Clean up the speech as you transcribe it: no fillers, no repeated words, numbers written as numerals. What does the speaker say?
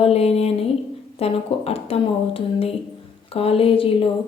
లేనని తనకు అర్థమవుతుంది. కాలేజీలో.